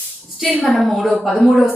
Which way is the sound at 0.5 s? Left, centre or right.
Left.